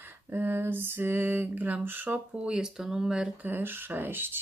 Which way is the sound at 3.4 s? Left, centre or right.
Right.